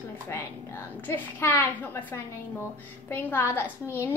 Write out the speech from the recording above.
My friend. Drift Cat is not my friend anymore. Bring Bar, that's me and